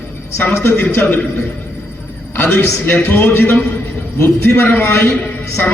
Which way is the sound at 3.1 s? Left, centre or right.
Left.